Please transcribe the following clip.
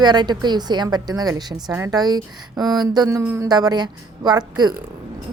വെയറായിട്ടൊക്കെ use ചെയ്യാൻ പറ്റുന്ന കളക്ഷൻസാണ് കേട്ടോ. ഈ ഇതൊന്നും എന്താ പറയുക, വർക്ക്.